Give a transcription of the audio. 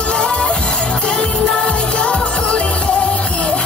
들리나요 우리 얘기.